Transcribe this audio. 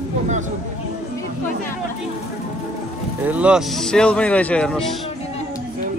ए ल, सेल पनि रहेछ हेर्नुहोस्।